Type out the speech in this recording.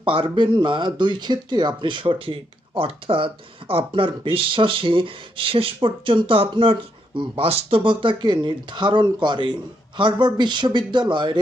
পারবেন না, দুই ক্ষেত্রে আপনি সঠিক। অর্থাৎ আপনার বিশ্বাসই শেষ পর্যন্ত আপনার বাস্তবতাকে নির্ধারণ করে। হার্ভার্ড বিশ্ববিদ্যালয়ের।